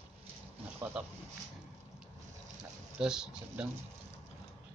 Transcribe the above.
Markotop. Nggak pedes, sedang.